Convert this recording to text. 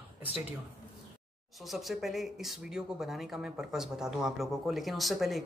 Stay tuned. सो सबसे पहले इस वीडियो को बनाने का मैं पर्पस बता दूं आप लोगों को, लेकिन उससे पहले एक